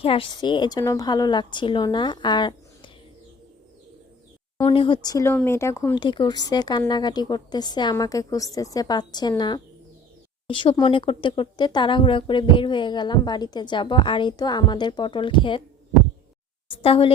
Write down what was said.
আসছি, এজন্য ভালো লাগছিল না। আর মনে হচ্ছিল মেয়েটা ঘুম থেকে উঠছে, কান্নাকাটি করতেছে, আমাকে খুঁজতেছে, পাচ্ছে না। এসব মনে করতে করতে তাড়াহুড়া করে বের হয়ে গেলাম, বাড়িতে যাব। আর এই তো আমাদের পটল ক্ষেত। তাহলে।